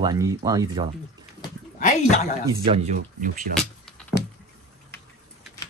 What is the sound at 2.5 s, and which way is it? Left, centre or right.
Speech, right.